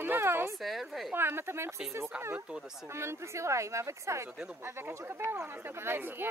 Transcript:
Não, tô falando sério, velho. Uai, mas também não precisa. Perdeu o cabelo todo assim. Ah, mas não precisa, uai, mas vai que sai. Dentro do motor. Vai ver que tinha o cabelão, mas tem o cabelo.